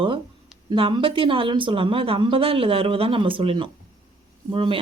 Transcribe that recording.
இந்த 54ன்னு சொல்லாமல் அது 50ஆ இல்லை 60ஆ நம்ம சொல்லணும் முழுமையாக.